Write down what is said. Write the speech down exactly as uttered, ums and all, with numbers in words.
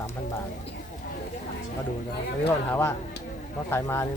สามพันบาท ก็ดูนะแล้วก็ปัญหาว่า เขาถ่ายมา